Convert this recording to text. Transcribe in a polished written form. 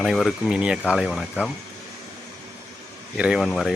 அனைவருக்கும் இனிய காலை வணக்கம். இறைவன் வரை.